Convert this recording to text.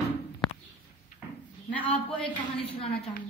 मैं आपको एक कहानी सुनाना चाहूँगा।